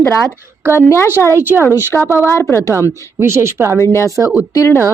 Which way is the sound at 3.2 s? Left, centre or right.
Right.